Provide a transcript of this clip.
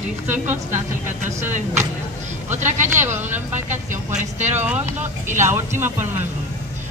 En Constanza el 14 de julio. Otra que llegó en una embarcación por Estero Hondo y la última por Maimón.